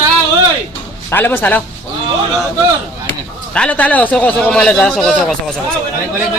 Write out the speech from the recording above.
Talo, boss, talo. Talo, talo. Suko, suko, mga lods, ha. Suko, suko, suko, suko, suko. Balik, balik, balik.